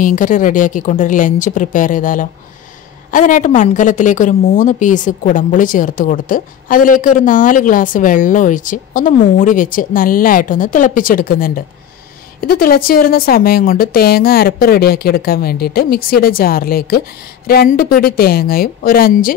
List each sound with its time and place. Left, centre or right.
0.0 s a woman's voice: left